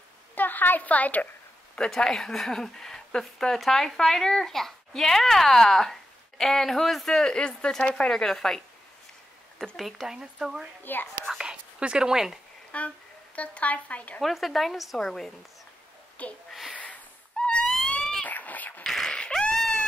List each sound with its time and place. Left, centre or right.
0.4 s a woman's voice: left
2.0 s a woman's voice: centre
9.8 s a woman's voice: centre
10.1 s speech: centre
10.8 s a child's voice: left
11.2 s speech: centre
12.7 s speech: left
14.2 s a woman's voice: centre
16.2 s a woman's voice: left
16.7 s a sound: left
17.4 s a sound: centre
18.2 s cat: left
18.9 s a sound: centre